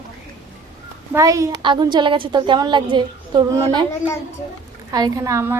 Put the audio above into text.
ভাই, আগুন চলে গেছে, তোর কেমন লাগছে তোর উনুনে? আর এখানে আমার।